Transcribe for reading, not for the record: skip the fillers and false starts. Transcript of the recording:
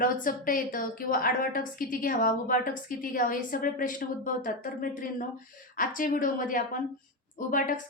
Blouse चपटं येतं किंवा आडवा टक्स किती घ्यावा, उभा टक्स किती घ्यावा, हे सगळे प्रश्न उद्भवतात. तर मैत्रिणींनो, आजच्या व्हिडिओमध्ये आपण उभा टक्स.